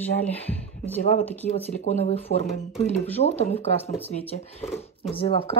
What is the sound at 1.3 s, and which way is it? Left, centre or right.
Speech, centre.